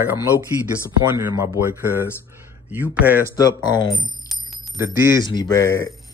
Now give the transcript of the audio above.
I'm low-key disappointed in my boy because you passed up on the Disney bag.